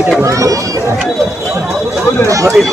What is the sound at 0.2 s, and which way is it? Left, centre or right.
Speech, right.